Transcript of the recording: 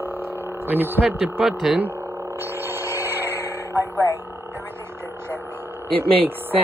When you press the button, I'm Ray, the Resistance sent me. It makes sound.